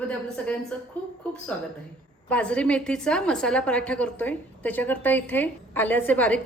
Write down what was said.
मध्ये आपलं सगळ्यांचं खूप खूप स्वागत आहे. बाजरी मेथीचा मसाला पराठा करतोय. त्याच्याकरता इथे आल्याचे बारीक